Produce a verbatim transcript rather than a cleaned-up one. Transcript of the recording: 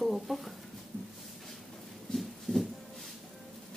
Хлопок.